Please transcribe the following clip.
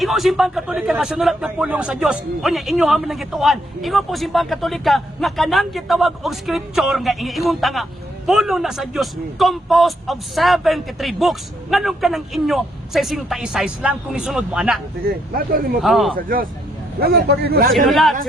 Ingon Simbahang Katolika nga sinulat nga pulong sa Dios. Unya inyo haman ang gituan. Ingon po Simbahang Katolika nga kanang gitawag og scripture nga ingon ta nga pulong na sa Dios composed of 73 books. Nganong kanang inyo 66 lang kung isunod mo ana? Sige, nato ni mo pulong sa Dios. Ngano pag-ingon Sinulat.